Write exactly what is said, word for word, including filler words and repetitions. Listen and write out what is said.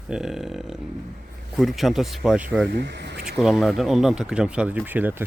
Ee, kuyruk çantası sipariş verdim. Küçük olanlardan. Ondan takacağım sadece bir şeyler.